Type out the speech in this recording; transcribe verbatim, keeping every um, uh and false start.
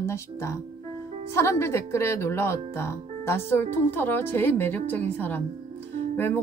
싶다. 사람들 댓글에 놀라웠다. 나솔 통틀어 제일 매력적인 사람. 외모.